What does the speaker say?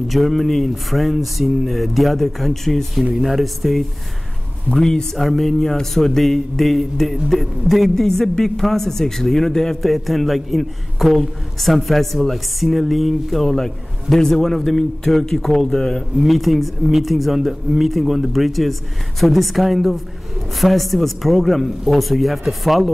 Germany, in France, in the other countries, you know, United States, Greece, Armenia. So it's a big process actually. You know, they have to attend like in called some festival like Cinelink, or like there's one of them in Turkey called meeting on the bridges. So this kind of festivals program also you have to follow.